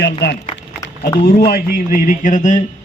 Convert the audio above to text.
தான் அது உருவாகி இன்று இருக்கிறது.